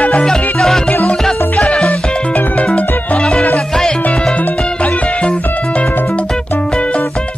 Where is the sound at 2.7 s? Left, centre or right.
Centre.